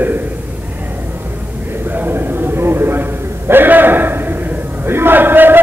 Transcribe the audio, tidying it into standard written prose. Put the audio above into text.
Amen. You might say,